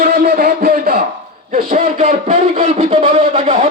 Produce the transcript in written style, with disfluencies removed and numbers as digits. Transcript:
আমরা ভাববো এটা যে সরকার পরিকল্পিতভাবে তাকে।